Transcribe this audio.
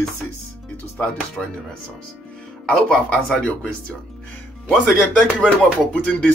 It will start destroying the red cells. I hope I've answered your question. Once again, thank you very much for putting this.